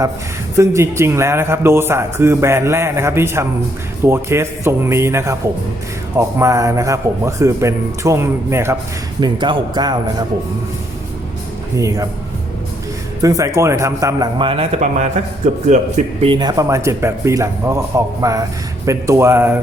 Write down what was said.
ครับซึ่งจริงๆแล้วนะครับโดสะคือแบรนด์แรกนะครับที่ทำตัวเคสทรงนี้นะครับผมออกมานะครับผมก็คือเป็นช่วงเนี่ยครับ1969นะครับผม นี่ครับ ซึ่งไซโก้เนี่ยทำตามหลังมาน่าจะประมาณสักเกือบเกือบ10 ปีนะครับประมาณ 7-8 ปีหลังก็ออกมาเป็นตัว